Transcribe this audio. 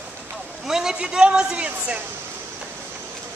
Ми не підемо звідси.